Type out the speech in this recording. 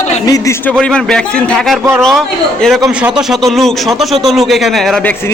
নির্দিষ্ট পরিমাণ ভ্যাকসিন থাকার পরও এরকম শত শত লোক, শত শত লোক এখানে এরা ভ্যাকসিন।